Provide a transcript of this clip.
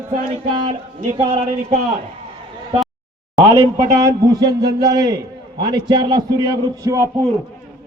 निकाल, निकाल आणि निकाल. आलिम पठाण, भूषण जंजाळे आणि 4ला सूर्या ग्रुप शिवापूर.